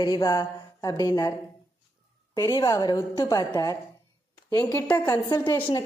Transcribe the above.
பெரியவா அப்படின்னார். பெரியவா அவரை உத்து பார்த்தார். என்கிட்ட கன்சல்டேஷனுக்கு